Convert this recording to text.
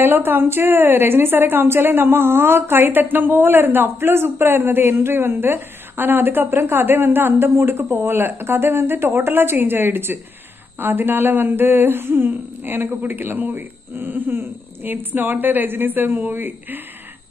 Dialogue காமிச்சு ரஜினி சாரை காமிச்சாலே நம்ம கை தட்டினம் போல இருந்தது, அவ்வளோ சூப்பராக இருந்தது என்ட்ரி வந்து. ஆனால் அதுக்கப்புறம் கதை வந்து அந்த மூடுக்கு போகல, கதை வந்து டோட்டலாக சேஞ்ச் ஆயிடுச்சு. அதனால வந்து எனக்கு பிடிக்கல movie. It's not a Rajini sir movie.